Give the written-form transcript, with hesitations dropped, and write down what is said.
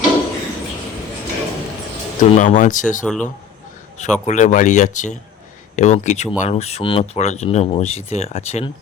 তো নামাজ শেষ হলো, সকলে বাড়ি যাচ্ছে এবং কিছু মানুষ সুন্নত পড়ার জন্য মসজিদে আছেন।